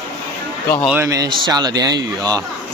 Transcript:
刚好外面下了点雨啊。